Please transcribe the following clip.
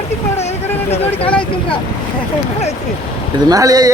இது மேலேயே.